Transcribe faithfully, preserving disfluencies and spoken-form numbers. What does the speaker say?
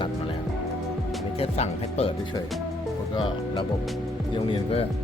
ตัดมาแล้ว อันนี้แค่สั่งให้เปิดเฉยๆแล้วก็ระบบที่โรงเรียนก็